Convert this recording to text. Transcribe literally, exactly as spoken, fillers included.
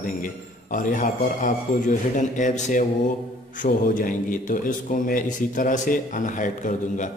देंगे और यहाँ पर आपको जो हिडन ऐप्स है वो शो हो जाएंगी। तो इसको मैं इसी तरह से अनहाइड कर दूंगा।